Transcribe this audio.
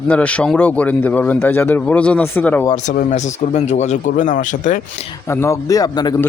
আপনারা সংগ্রহ করে নিতে পারবেন। তাই যাদের প্রয়োজন আছে তারা হোয়াটসঅ্যাপে মেসেজ করবেন, যোগাযোগ করবেন আমার সাথে, নক দিয়ে আপনারা কিন্তু।